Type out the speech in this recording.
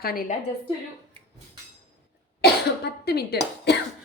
ആക്കാനില്ല, just ഒരു 10 minute.